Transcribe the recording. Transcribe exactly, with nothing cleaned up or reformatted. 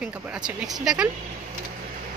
কাপড়। আচ্ছা, নেক্সট দেখান।